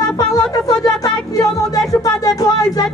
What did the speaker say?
Falou que eu sou de ataque, eu não deixo pra depois. É.